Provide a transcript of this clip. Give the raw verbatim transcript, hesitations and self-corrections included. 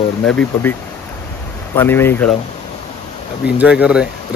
और मैं भी अभी पानी में ही खड़ा हूँ, अभी इंजॉय कर रहे हैं।